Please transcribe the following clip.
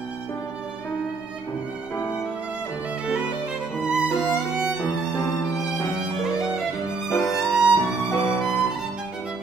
(no speech)